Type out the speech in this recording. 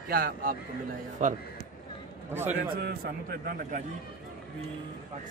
क्या आपको मिला यहाँ? फर्क। ਡਿਫਰੈਂਸ ਸਾਨੂੰ ਤਾਂ ਇਦਾਂ ਲੱਗਾ ਜੀ ਵੀ।